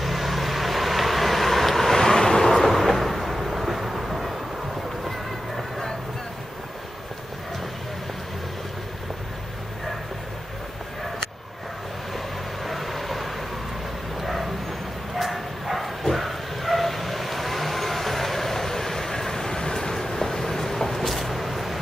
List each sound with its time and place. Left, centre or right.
0.0 s vehicle: centre
2.0 s vehicle: centre
2.5 s vehicle: centre
12.6 s vehicle: centre
14.2 s bow-wow: centre
16.0 s vehicle: centre